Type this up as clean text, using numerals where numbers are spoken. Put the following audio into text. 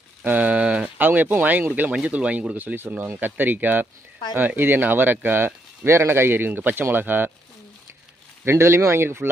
அவங்க எப்போ வாங்கி கொடுக்கல, மஞ்சத்தூள் வாங்கி கொடுக்க சொல்லி சொன்னாங்க. கத்தரிக்காய், இது என்ன அவரைக்காய், வேறு என்ன காய்கறி இருக்குது, பச்சை மிளகா, ரெண்டு இதுலையுமே வாங்கியிருக்கு.